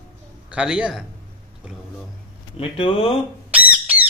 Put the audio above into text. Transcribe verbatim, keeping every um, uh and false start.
खा लिया? बोलो बोलो। मिट्टू।